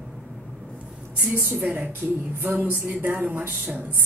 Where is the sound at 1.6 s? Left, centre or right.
Right.